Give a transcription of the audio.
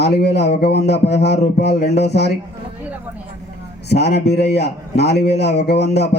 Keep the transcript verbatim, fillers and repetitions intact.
నాలుగు వేల ఒక వంద పదహారు రూపాయలు రెండోసారి. సాన బీరయ్య నాలుగు వేల ఒక వంద.